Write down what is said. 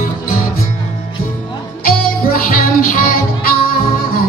Abraham had